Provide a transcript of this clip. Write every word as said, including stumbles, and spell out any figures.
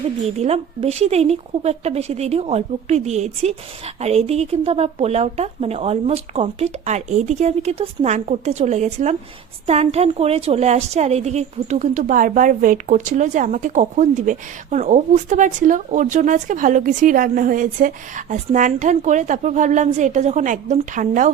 দিয়ে দিলাম, বেশি দেইনি, খুব একটা বেশি দিইনি, অল্প একটুই দিয়েছি। আর এইদিকে কিন্তু আমার পোলাওটা মানে অলমোস্ট কমপ্লিট। আর এইদিকে আমি কিন্তু স্নান করতে চলে গেছিলাম, স্নান টান করে চলে আসছে। আর এইদিকে ভুতু কিন্তু বারবার ওয়েট করছিল যে আমাকে কখন দিবে, কারণ ও বুঝতে পারছিল ওর জন্য আজকে ভালো কিছুই রান্না হয়েছে। আর স্নান টান করে তারপর ভাবলাম যে এটা যখন একদম ঠান্ডাও।